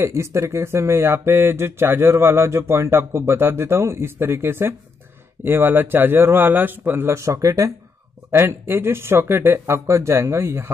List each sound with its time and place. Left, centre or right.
0.0 s speech: right
7.2 s speech: right
8.3 s speech: right